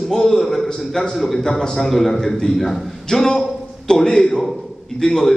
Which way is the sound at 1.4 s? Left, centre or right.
Centre.